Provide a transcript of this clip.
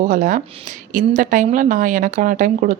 போகலை. இந்த டைமில் நான் எனக்கான டைம்.